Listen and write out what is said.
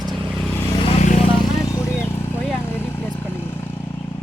இதெல்லாம் போடாமல் கூடிய போய் அங்கே ரீப்ளேஸ் பண்ணிக்கணும்.